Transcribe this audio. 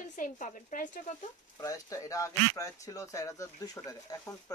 Same পাবেন। প্রাইসটা কত? প্রাইসটা এটা আগে প্রাইস ছিল 4200 টাকা, এখন।